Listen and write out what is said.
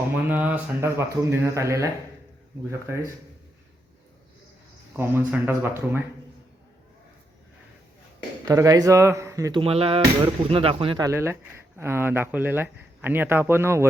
Common संडास bathroom देण्यात आलेला आहे. बघू शकता गाईज, कॉमन संडास बाथरूम आहे. तर गाईज, मी तुम्हाला घर पूर्ण दाखवण्यात आलेलं आहे, दाखवलेलं आहे आणि आता आपण वर.